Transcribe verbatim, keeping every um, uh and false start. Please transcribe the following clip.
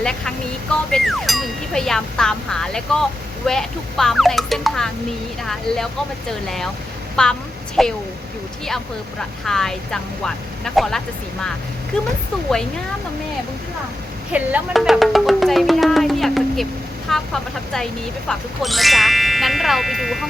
และครั้งนี้ก็เป็นอีกครั้งหนึ่งที่พยายามตามหา และก็แวะทุกปั๊มในเส้นทางนี้นะคะ แล้วก็มาเจอแล้ว ปั๊มเชลอยู่ที่อำเภอประทายจังหวัดนครราชสีมา คือมันสวยงามนะแม่บางทีล่ะเห็นแล้วมันแบบอดใจไม่ได้ที่อยากจะเก็บภาพความประทับใจนี้ไปฝากทุกคนนะจ๊ะ งั้นเราไปดูห้อง